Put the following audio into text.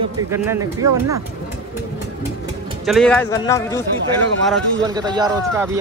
गन्ना नहीं पियो गन्ना। चलिए गाइस गन्ना जूस पीते हैं लोग। हमारा जूस बन के तैयार हो चुका है। अभी।